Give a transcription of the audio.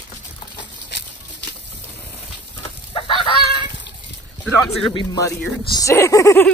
The dogs are gonna be muddier than shit.